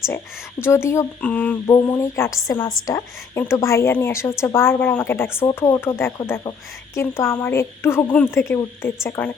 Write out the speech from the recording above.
যদিও বৌমনিই কাটছে মাছটা, কিন্তু ভাইয়া নিয়ে এসে হচ্ছে বারবার আমাকে ডাকছে, ওঠো ওঠো, দেখো দেখো, কিন্তু আমার একটু ঘুম থেকে উঠতে ইচ্ছা করে না।